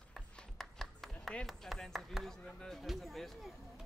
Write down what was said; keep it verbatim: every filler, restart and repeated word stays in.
Eller den, der danser vildest, og den, der danser bedst.